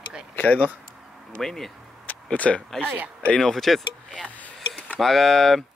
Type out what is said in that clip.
Jij het nog? Roemenië. Goed zo. IJsje. Oh ja. 1-0 voor Chit. Ja. Maar.